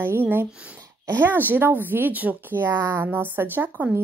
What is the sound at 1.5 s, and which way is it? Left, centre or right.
A woman's voice, right.